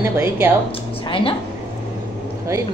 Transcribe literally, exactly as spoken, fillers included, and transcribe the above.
भयो क्या हो? छैन। खै।